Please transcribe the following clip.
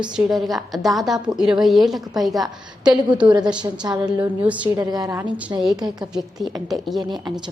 News రీడర్గా దాదాపు 20 ఏళ్లకు పైగా తెలుగు దూరదర్శన్ ఛానల్లో న్యూస్ రీడర్గా రాణించిన ఏకైక వ్యక్తి అంటే ఈయనే అని.